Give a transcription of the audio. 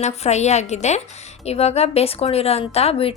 ಚೆನ್ನಾಗಿ ಫ್ರೈ ಆಗಿದೆ. ಇವಾಗ ಬೇಯಿಸ್ಕೊಂಡಿರೋ ಅಂಥ.